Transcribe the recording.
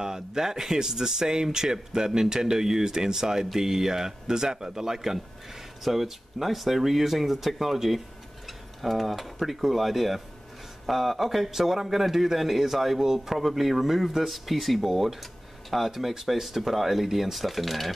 That is the same chip that Nintendo used inside the Zapper, the light gun. So it's nice, they're reusing the technology. Pretty cool idea. Okay, so what I'm going to do then is I will probably remove this PC board to make space to put our LED and stuff in there.